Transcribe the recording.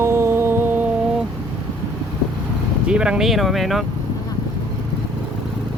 จี้ไปทางนี้เนาะพ่อแม่พี่น้อง